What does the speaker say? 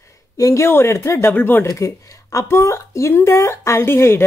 எங்கேயோ ஒரு இடத்துல டபுள் பாண்ட் இருக்குது. அப்போது இந்த ஆல்டிஹைடை